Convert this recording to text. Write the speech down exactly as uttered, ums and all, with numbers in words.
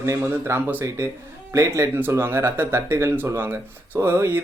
Name வந்து த்ராம்போசைட்டு, பிளேட்லெட்னு சொல்லுவாங்க, ரத்த தட்டுகள்னு சொல்லுவாங்க. ஸோ.